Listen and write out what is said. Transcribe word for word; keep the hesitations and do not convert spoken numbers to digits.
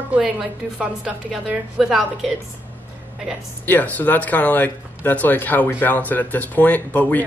Like do fun stuff together without the kids, I guess. Yeah, so that's kind of like, that's like how we balance it at this point, but we